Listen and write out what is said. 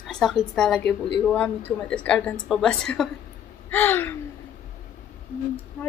სახლიც დალაგებული როა, მით უმეტეს კარგ განწყობაზე ვარ.